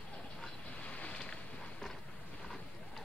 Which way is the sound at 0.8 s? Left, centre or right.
Left.